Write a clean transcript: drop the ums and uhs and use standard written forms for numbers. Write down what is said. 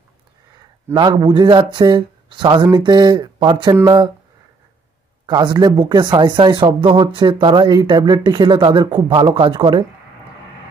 নাক বুজে যাচ্ছে, শ্বাস নিতে পারছেন না, কাশলে বুকে সাঁই সাঁই শব্দ হচ্ছে, তারা এই ট্যাবলেটটি খেলে তাদের খুব ভালো কাজ করে।